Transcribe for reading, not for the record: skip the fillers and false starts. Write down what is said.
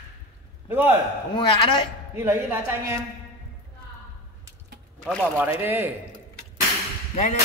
Được rồi. Không có ngã đấy. Đi lấy lá chanh em. Thôi bỏ bỏ đấy đi. Nhanh lên.